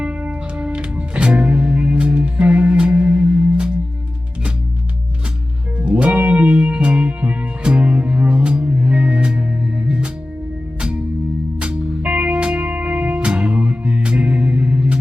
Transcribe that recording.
เคยฝัน ว่ามีใครคำครวญร้องไห้ แต่วันนี้